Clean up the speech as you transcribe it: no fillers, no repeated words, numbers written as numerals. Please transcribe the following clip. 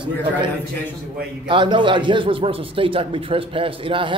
We're trying to change the way you got. I know Jesuits versus states, I can be trespassed, and I